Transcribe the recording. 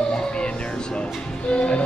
Want me in there, so I don't.